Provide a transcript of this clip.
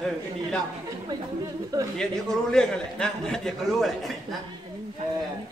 ก็ดีแล้ว เดี๋ยวก็รู้เรื่องกันแหละนะเดี๋ยวก็รู้แหละนะ